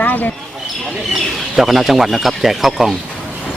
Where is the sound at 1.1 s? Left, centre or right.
Centre.